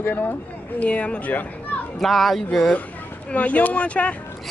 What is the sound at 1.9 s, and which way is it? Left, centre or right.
Speech, centre.